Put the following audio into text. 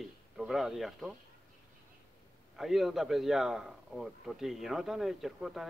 Το βράδυ αυτό, είδαν τα παιδιά το τι γινότανε και ερχόταν.